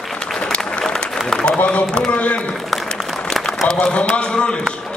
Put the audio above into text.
Παπαδοπούλου Ελένη. Παπαθωμάς Ρούλης.